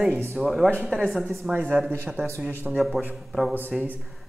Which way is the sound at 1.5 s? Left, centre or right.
Right.